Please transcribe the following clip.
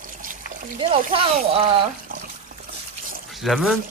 你别老看我。人们。